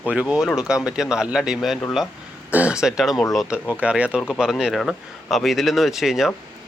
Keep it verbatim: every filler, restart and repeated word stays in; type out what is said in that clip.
ഒരുപോലെ ഉടുക്കാൻ പറ്റിയ നല്ല ഡിമാൻഡുള്ള സെറ്റാണ് മുള്ളോത്ത്. ഓക്കെ, അറിയാത്തവർക്ക് പറഞ്ഞു തരാണ്. അപ്പോൾ ഇതിലെന്ന് വെച്ച് കഴിഞ്ഞാൽ.